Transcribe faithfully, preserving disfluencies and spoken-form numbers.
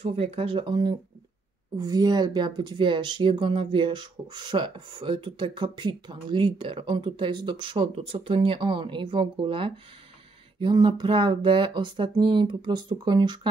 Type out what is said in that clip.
Człowieka, że on uwielbia być, wiesz, jego na wierzchu, szef, tutaj kapitan, lider, on tutaj jest do przodu, co to nie on i w ogóle. I on naprawdę ostatnimi po prostu koniuszkami.